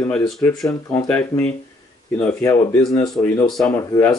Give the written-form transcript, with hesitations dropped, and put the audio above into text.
In my description, contact me. You know, if you have a business or you know someone who has